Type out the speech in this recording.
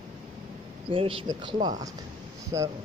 There's the clock. So.